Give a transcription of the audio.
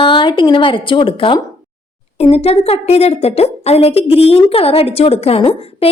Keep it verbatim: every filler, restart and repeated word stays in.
ഇങ്ങനെ വരച്ചു കൊടുക്കാം. എന്നിട്ട് അത് കട്ട് ചെയ്തെടുത്തിട്ട് അതിലേക്ക് ഗ്രീൻ കളർ അടിച്ചു കൊടുക്കുകയാണ്.